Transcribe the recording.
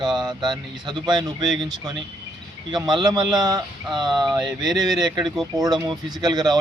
దాన్ని ఈ సదుపాయాన్ని ఉపయోగించుకొని ఇక మళ్ళా మళ్ళా వేరే వేరే ఎక్కడికో పోవడము, ఫిజికల్గా.